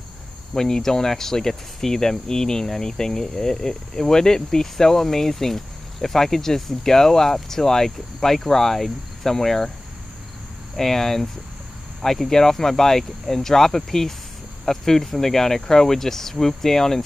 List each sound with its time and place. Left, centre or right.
0.6 s cricket: centre
10.8 s cricket: centre
12.3 s cricket: centre